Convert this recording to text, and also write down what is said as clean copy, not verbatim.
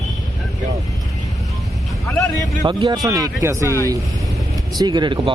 1181 C grade કપાસ.